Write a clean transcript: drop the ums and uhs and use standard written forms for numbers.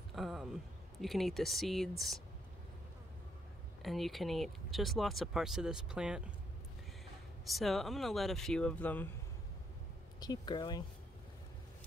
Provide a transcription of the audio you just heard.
You can eat the seeds, and you can eat just lots of parts of this plant. So I'm going to let a few of them keep growing.